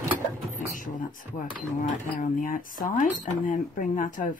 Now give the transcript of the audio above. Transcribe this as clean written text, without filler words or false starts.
Make sure that's working all right there on the outside, and then bring that over.